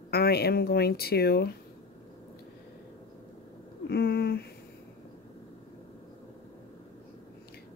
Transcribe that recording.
I am going to